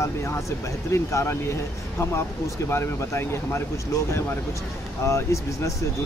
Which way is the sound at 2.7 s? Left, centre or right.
Left.